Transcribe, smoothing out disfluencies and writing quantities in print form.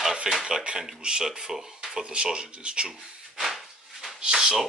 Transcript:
I think I can use that for the sausages too. So.